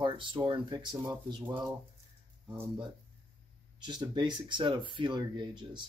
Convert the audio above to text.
Parts store and pick some up as well. But just a basic set of feeler gauges.